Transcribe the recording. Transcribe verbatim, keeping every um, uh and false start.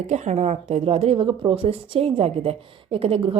ಹಣ ಹಾಕ್ತಾಯಿದ್ರು. ಆದರೆ ಇವಾಗ ಪ್ರೋಸೆಸ್ ಚೇಂಜ್ ಆಗಿದೆ. ಯಾಕಂದರೆ ಗೃಹ.